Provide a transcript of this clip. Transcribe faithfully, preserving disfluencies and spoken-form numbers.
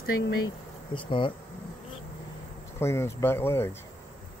Sting me. It's not. It's cleaning its back legs.